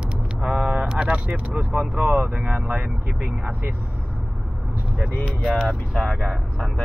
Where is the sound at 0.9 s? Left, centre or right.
Right.